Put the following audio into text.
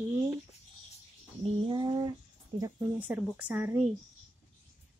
Dia tidak punya serbuk sari.